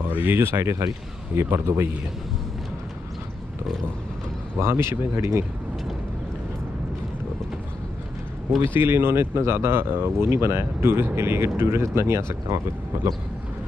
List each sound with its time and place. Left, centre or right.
0.0 s a sound: right
0.4 s speech: right
4.6 s speech: right
8.6 s speech: right
11.1 s speech: right